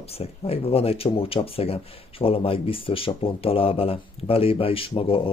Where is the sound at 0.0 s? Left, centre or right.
Left.